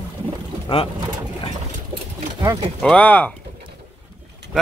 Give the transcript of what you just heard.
Okay. Wow.